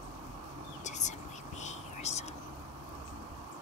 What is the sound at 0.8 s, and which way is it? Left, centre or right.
Whispering, left.